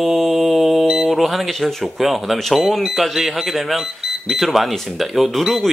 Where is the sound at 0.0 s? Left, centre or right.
Centre.